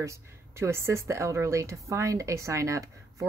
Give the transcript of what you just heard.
To assist the elderly to find a sign up for.